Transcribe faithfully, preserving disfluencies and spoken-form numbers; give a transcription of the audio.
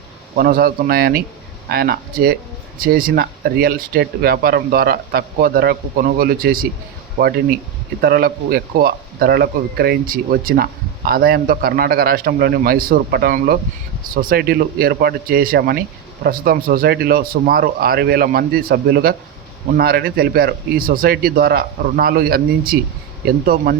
కొనసాగుతున్నాయని, ఆయన చే చేసిన రియల్ ఎస్టేట్ వ్యాపారం ద్వారా తక్కువ ధరకు కొనుగోలు చేసి వాటిని ఇతరులకు ఎక్కువ ధరలకు విక్రయించి వచ్చిన ఆదాయంతో కర్ణాటక రాష్ట్రంలోని మైసూర్ పట్టణంలో సొసైటీలు ఏర్పాటు చేశామని, ప్రస్తుతం సొసైటీలో సుమారు ఆరు వేల మంది సభ్యులుగా ఉన్నారని తెలిపారు. ఈ సొసైటీ ద్వారా రుణాలు అందించి ఎంతో మంది.